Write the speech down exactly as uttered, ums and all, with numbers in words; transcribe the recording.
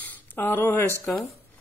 R O है इसका।